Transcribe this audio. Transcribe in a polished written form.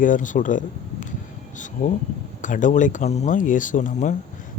சொல்கிறாரு. ஸோ கடவுளை காணணும்னா இயேசுவை நம்ம.